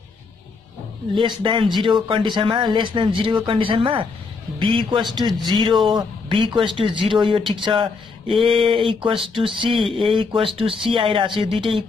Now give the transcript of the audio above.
Less than जिरोको कन्डिसनमा, less than जिरोको कन्डिसनमा b equals to 0, b equals to 0, यो ठिक छ। A equals to c, a equals to c आइरहेको छ, यो दुइटै।